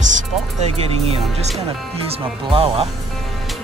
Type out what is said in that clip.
Spot they're getting in. I'm just going to use my blower.